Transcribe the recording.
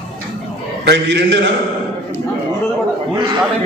Right, ఈ రెండేనా?